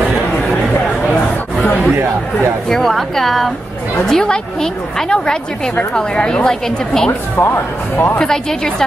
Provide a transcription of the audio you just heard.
Yeah. You're welcome. Do you like pink? I know red's your favorite color. Are you like into pink? Oh, it's fun. It's fun. Because I did your stuff.